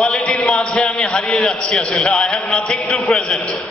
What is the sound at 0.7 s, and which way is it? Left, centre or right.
Speech, centre.